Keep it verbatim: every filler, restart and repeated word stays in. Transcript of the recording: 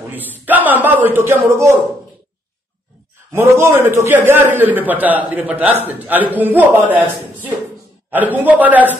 Polisi, kama ambavyo ilitokea Morogoro. Morogoro imetokea gari ile limepata limepata accident, alikuungua baada ya accident, sio? Alikuungua baada ya accident.